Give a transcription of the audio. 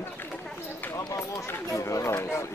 De hører.